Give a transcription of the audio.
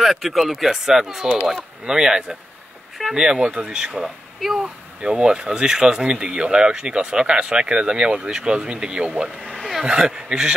Vettük a Lukas, szervusz, hol vagy? Na mi helyzet? Semmi. Milyen volt az iskola? Jó. Jó volt? Az iskola az mindig jó, legalábbis Nikolaszon. Akárszor megkérdezem, milyen volt az iskola, az mindig jó volt. És.